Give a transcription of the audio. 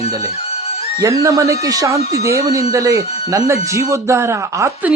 ಎನ್ನ ಮನಕ್ಕೆ ಶಾಂತಿ ದೇವನಿಂದಲೇ, ನನ್ನ ಜೀವೋದ್ಧಾರ ಆತನಿಂದಲೇ.